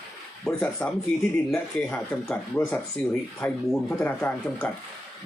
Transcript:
บริษัทสามัคคีที่ดินและเคหะจำกัด บริษัทสิริไพบูลย์พัฒนาการจำกัด